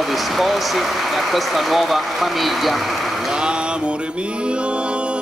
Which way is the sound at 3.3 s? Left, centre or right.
Right.